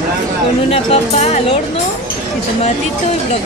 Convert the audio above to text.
Con una papa al horno y tomatito y brócoli.